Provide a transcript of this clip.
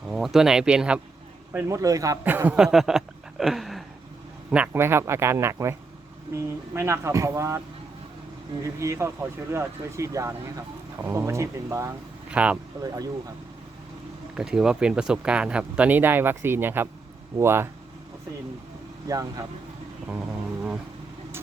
อ๋อตัวไหนเป็นครับ เป็นหมดเลยครับ หนักไหมครับ อาการหนักไหม มีไม่หนักครับ เพราะว่ามีพี่ๆเขาคอยช่วยเหลือช่วยฉีดยาอะไรเงี้ยครับ อ๋อ ผมก็ฉีดเป็นบ้าง ครับ ก็เลยเอาอยู่ครับ ก็ถือว่าเป็นประสบการณ์ครับ ตอนนี้ได้วัคซีนยังครับ วัว วัคซีนยังครับ อ๋อ